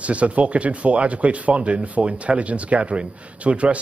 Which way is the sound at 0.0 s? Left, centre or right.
Right.